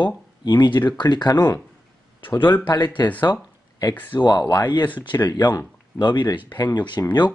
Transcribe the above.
이미지를 클릭한 후 조절 팔레트에서 X와 Y의 수치를 0, 너비를 166,